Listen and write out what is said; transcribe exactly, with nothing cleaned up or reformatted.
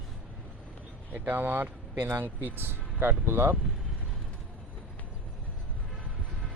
এটা আমার Penang pitch কাঠগোলাপ।